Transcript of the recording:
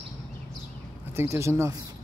I think there's enough.